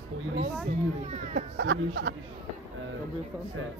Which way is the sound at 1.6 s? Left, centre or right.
Right.